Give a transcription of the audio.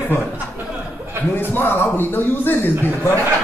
Funny. You ain't smile, I wouldn't even know you was in this bitch, bro.